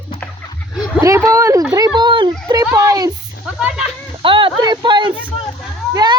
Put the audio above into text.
Dribble, dribble, 3 points. Oh, 3 points. Yeah.